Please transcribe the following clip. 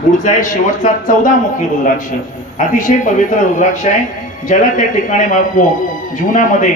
पुढचा आहे शेवटचा 14 मुखी रुद्राक्ष. अतिशय पवित्र रुद्राक्ष आहे, ज्याला त्या ठिकाणी बापू जीवनामध्ये.